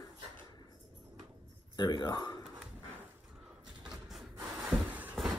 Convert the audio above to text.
There we go.